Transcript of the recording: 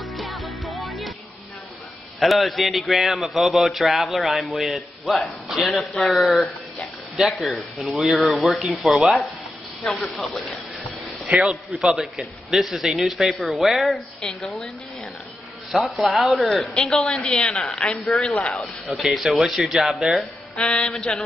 Hello, it's Andy Graham of Hobo Traveler. I'm with what? Jennifer Decker. And we were working for what? Herald Republican. Herald Republican. This is a newspaper where? Angola, Indiana. Talk louder. Angola, Indiana. I'm very loud. Okay, so what's your job there? I'm a general